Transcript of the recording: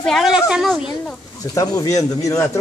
Cuidado que la está moviendo. Se está moviendo, mira lá.